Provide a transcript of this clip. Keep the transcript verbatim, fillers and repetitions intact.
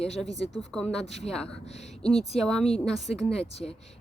Wizytówką na drzwiach, inicjałami na sygnecie.